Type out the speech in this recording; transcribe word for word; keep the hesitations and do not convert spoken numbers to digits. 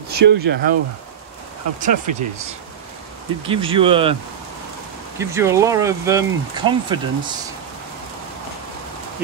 It shows you how how tough it is. It gives you a gives you a lot of um, confidence.